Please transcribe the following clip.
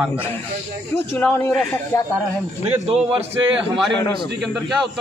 क्यों चुनाव नहीं हो रहा, ऐसा क्या कारण है? देखिए, 2 वर्ष से हमारी यूनिवर्सिटी के अंदर क्या उत्तर